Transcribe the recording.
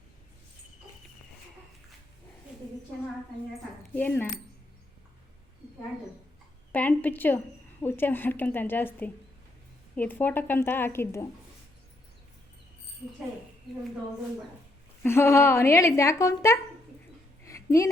ಏನ pant pitch ಹುಚ್ಚೆ ಮಾಡ್ಕೊಂತಾನೆ ಜಾಸ್ತಿ. ಇದು ಫೋಟೋಕ್ಕಂತ ಹಾಕಿದ್ದು. ಅವ್ನು ಹೇಳಿದ್ದು ಯಾಕೋ ಅಂತ ನೀನು.